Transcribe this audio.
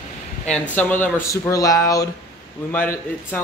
And some of them are super loud. It sounds